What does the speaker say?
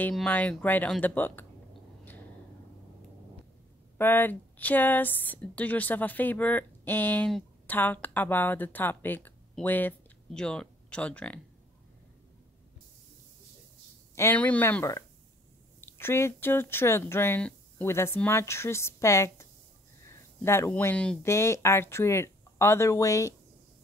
Might write on the book. But just do yourself a favor and talk about the topic with your children. And remember, treat your children with as much respect that when they are treated other way,